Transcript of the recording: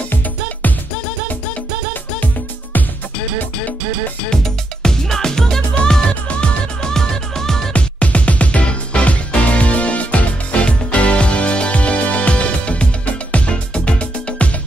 Not looking for.